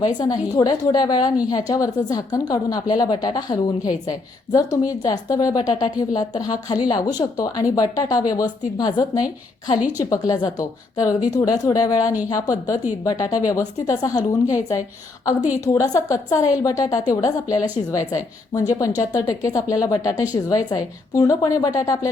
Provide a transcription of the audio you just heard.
ठेवायचा नाही. थोड्या थोड्या वेळाने ह्याच्यावरचं झाकण काढून आपल्याला बटाटा हलवून घ्यायचा आहे. जर तुम्ही जास्त वेळ बटाटा ठेवलात तर हा खाली लागू शकतो आणि बटाटा व्यवस्थित भाजत नाही, खाली चिपकला जातो. तर अगदी थोड्या थोड्या वेळाने ह्या पद्धतीत बटाटा व्यवस्थित असा हलवून घ्यायचा आहे. अगदी थोडासा कच्चा राहील बटाटा तेवढाच आपल्याला शिजवायचा आहे, म्हणजे 75%च आपल्याला बटाटा शिजवायचा आहे. पूर्णपणे बटाटा आपल्याला